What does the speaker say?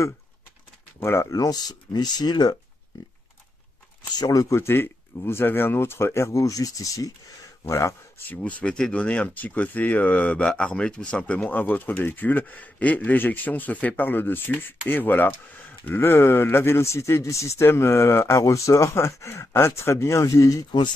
Voilà, lance-missile sur le côté. Vous avez un autre ergot juste ici. Voilà, si vous souhaitez donner un petit côté armé tout simplement à votre véhicule. Et l'éjection se fait par le dessus. Et voilà, la vélocité du système à ressort a très bien vieilli.